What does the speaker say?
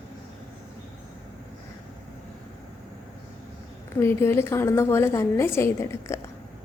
വീഡിയോയിൽ കാണുന്ന പോലെ തന്നെ ചെയ്തെടുക്കുക.